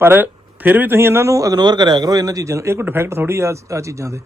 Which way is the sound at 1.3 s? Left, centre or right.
Right.